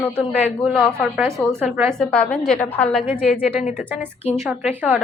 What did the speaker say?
নতুন ব্যাগগুলো offer price, wholesale প্রাইসে পাবেন। যেটা ভাল লাগে, যে যেটা নিতে চান স্ক্রিনশট রেখে অর্ডার।